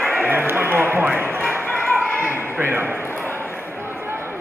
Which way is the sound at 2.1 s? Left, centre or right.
Right.